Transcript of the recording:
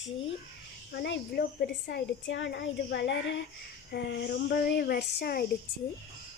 ஆனால் இவ்வளோ பெருசாகிடுச்சு. ஆனால் இது வளர ரொம்பவே வருஷம் ஆயிடுச்சு.